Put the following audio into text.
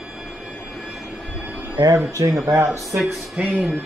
Averaging about 16